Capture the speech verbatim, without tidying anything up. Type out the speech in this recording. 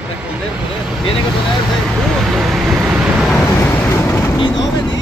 Responder por eso. Tienen que ponerse juntos y no venir.